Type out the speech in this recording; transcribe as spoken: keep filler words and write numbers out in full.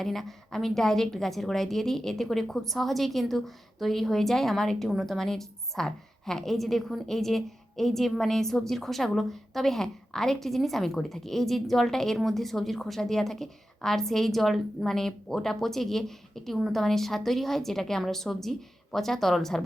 না, আমি ডাইরেক্ট গাছের গোড়ায় দিয়ে দিই। এতে করে খুব সহজেই কিন্তু তৈরি হয়ে যায় আমার একটি উন্নত মানের সার। হ্যাঁ, এই যে দেখুন, এই যে এই যে মানে সবজির খোসাগুলো। তবে হ্যাঁ, আরেকটি জিনিস আমি করে থাকি, এই যে জলটা, এর মধ্যে সবজির খোসা দেওয়া থাকে, আর সেই জল মানে ওটা পচে গিয়ে একটি উন্নত মানের সার তৈরি হয়, যেটাকে আমরা সবজি পচা তরল সার।